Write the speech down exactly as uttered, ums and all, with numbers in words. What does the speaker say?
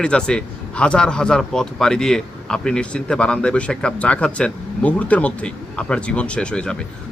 আছে, হাজার হাজার পথ পাড়ি দিয়ে আপনি নিশ্চিন্তে বারান্দায় বসে এক কাপ চা খাচ্ছেন, মুহূর্তের মধ্যেই আপনার জীবন শেষ হয়ে যাবে।